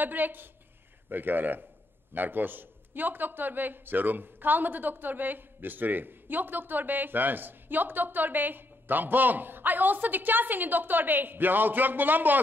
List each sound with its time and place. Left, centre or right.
0.0 s a man's voice: right